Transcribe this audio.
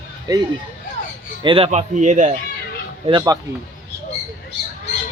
এই এদা পাখি, এদা এদা পাখি।